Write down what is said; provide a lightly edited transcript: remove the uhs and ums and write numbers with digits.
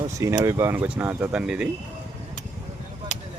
Senior విభాగానికి వచ్చిన జత అండి ఇది.